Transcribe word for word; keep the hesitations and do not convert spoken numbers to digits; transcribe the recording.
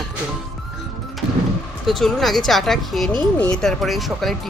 তো চলুন আগে চাটা খেয়ে নিই, নিয়ে তারপরে সকালে।